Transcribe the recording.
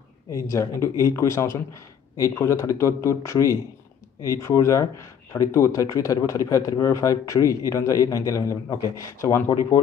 Eight জাৰ এইটো eight কৰি চাওঁচোন। 8 4 jar 32, 2 3, 8 4 jar 32, 33, 34, 35, 34, 5 3, 8 1 jar 8, 9 11 11. Okay, so 144.